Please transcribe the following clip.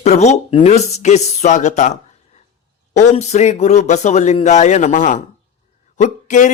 ಪ್ರಭು ನ್ಯೂಸ್ಗೆ ಸ್ವಾಗತ. ಓಂ ಶ್ರೀ ಗುರು ಬಸವಲಿಂಗಾಯ ನಮಃ. ಹುಕ್ಕೇರಿ.